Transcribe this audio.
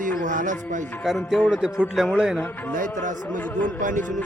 आलाच पाहिजे. कारण तेवढं ते फुटल्यामुळे आहे ना. लय त्रास, म्हणजे दोन पाण्याचे.